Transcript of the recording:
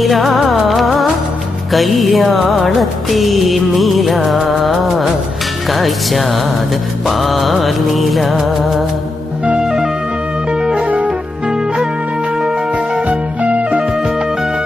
நிலா கல்யாணத்தேன் நிலா காய்ச்சாத பால் நிலா.